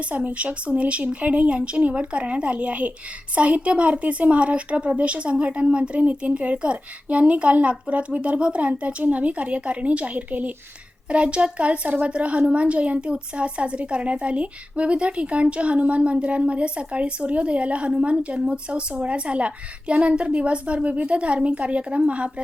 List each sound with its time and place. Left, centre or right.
0.2 s speech: right